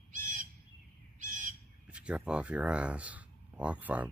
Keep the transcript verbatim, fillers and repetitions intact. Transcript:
If you get up off your ass, walk five.